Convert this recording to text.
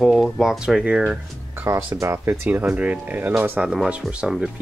Whole box right here costs about $1,500, and I know it's not that much for some of the